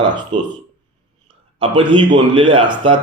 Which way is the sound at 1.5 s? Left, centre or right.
Centre.